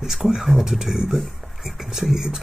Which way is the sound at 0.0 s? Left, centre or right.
Centre.